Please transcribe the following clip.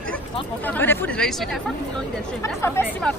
But the food is very sweet. That's the best.